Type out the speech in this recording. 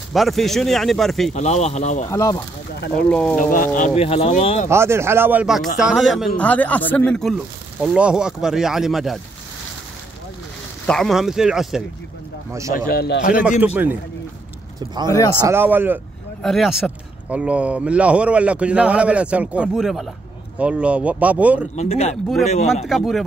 برفي شنو يعني برفي؟ حلاوة حلاوة. حلاوة. الله. عربي حلاوة. هذه الحلاوة الباكستانية من هذا أحسن من كله. الله أكبر يا علي مدد. طعمها مثل العسل ما شاء الله. شنو مكتوب مني؟ سبحان الله. حلاوة الرياست. الله، من لاهور ولا كجنوالة ولا سيالكوت؟ بوري والا. الله، بابور؟ منطقة بوري، منطقة بوري.